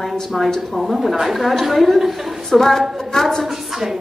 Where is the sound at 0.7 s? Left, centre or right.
Centre.